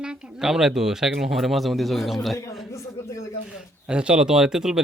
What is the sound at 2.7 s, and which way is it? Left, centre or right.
Speech, left.